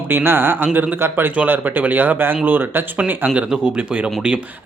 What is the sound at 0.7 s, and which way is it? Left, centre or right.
Speech, right.